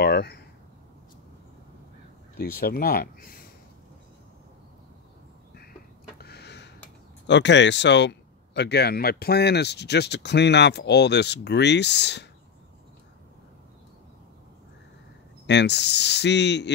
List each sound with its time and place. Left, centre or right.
0.0 s speech: left
2.3 s speech: left
5.5 s a sound: left
7.2 s speech: left
15.4 s speech: left